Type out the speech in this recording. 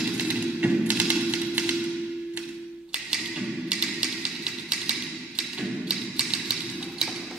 (no speech)